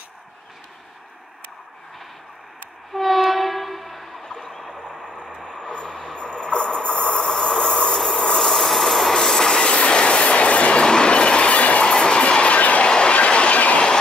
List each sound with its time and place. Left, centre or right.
2.9 s train: centre
4.4 s a sound: centre
5.3 s vehicle: left
7.2 s train: centre; by 12.8 s left
12.8 s train: left